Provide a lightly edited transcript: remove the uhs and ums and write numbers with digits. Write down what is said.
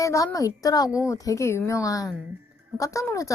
한 명 있더라고. 되게 유명한. 깜짝 놀랐잖아.